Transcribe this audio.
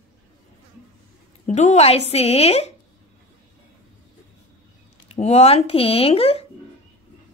Do I say one thing?